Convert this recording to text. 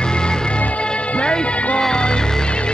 Praise God.